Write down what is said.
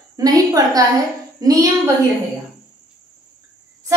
नहीं पड़ता है, नियम वही रहेगा।